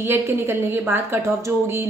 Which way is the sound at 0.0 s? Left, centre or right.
Right.